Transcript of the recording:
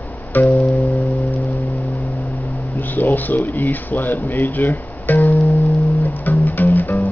This is also E flat major.